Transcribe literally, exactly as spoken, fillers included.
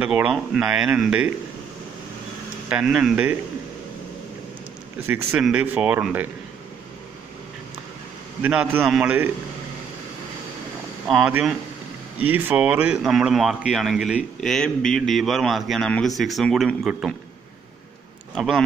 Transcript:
Column nine ഉണ്ട്, ten ഉണ്ട്, six ഉണ്ട്, ഫോർ ഉണ്ട്. ഇതിനകത്ത് നമ്മൾ ആദ്യം ഈ ഫോറ് നമ്മൾ മാർക്ക് ചെയ്യുകയാണെങ്കിൽ A B D bar mark ചെയ്യുകയാണെങ്കിൽ നമുക്ക് സിക്സും കൂടി കിട്ടും. അപ്പോൾ.